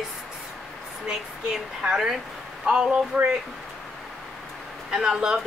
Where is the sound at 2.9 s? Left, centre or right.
Right.